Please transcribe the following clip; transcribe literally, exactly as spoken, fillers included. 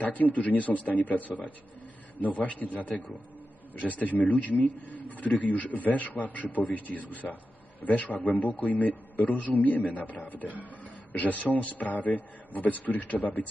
Takim, którzy nie są w stanie pracować. No właśnie dlatego, że jesteśmy ludźmi, w których już weszła przypowieść Jezusa. Weszła głęboko i my rozumiemy naprawdę, że są sprawy, wobec których trzeba być.